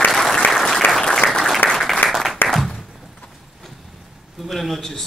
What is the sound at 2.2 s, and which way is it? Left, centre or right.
Applause, centre.